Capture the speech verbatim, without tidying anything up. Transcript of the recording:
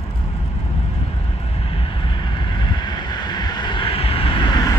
(no speech)